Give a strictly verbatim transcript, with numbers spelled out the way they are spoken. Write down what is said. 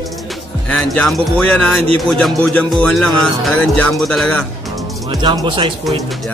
Ayan, jumbo po yan ha. Hindi po jumbo-jumbohan lang ha. Talagang jumbo talaga. Oh, mga jumbo size po ito.